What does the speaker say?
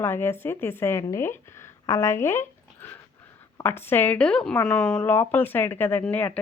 లాగేసి తీసేయండి. అలాగే అటు సైడు మనం లోపల సైడ్ కదండి, అటు.